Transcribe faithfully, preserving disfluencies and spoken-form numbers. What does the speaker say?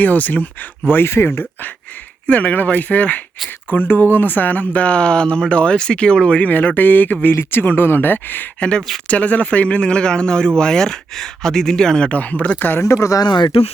ഹൗസിലും wifi ഉണ്ട്. ഇതാണ് നിങ്ങളുടെ വൈഫൈ കൊണ്ടുപോകുന്ന സാധനം. ദാ നമ്മളുടെ O F C cable വഴി മേലോട്ടേക്ക് വലിച്ചു കൊണ്ടുപോകുന്നുണ്ട്. എന്റെ ചില ചില ഫ്രെയിമിൽ നിങ്ങൾ കാണുന്ന ഒരു വയർ അത് ഇതിന്റെയാണ് കേട്ടോ. ഇവിടുത്തെ കറണ്ട് പ്രധാനമായിട്ടും.